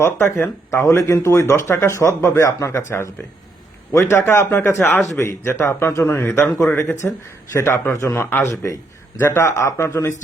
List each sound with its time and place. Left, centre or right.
0.0 s speech: left
8.2 s speech: left